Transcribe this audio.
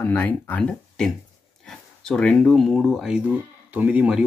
9 and 10. So 2, 3, 5, 9 మరియు